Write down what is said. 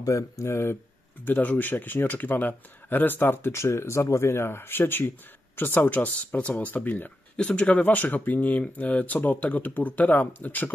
Aby wydarzyły się jakieś nieoczekiwane restarty czy zadławienia w sieci. Przez cały czas pracował stabilnie. Jestem ciekawy Waszych opinii co do tego typu routera, czy